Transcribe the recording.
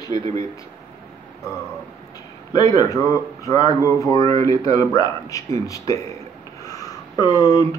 A little bit later, so I go for a little brunch instead. And